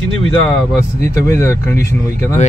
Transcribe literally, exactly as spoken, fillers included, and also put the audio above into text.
نه وي، دا بس دې ته weather condition وایي که نه.